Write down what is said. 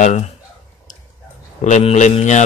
Lem-lemnya.